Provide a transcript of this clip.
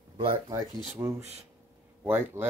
Black Nike swoosh, white leather.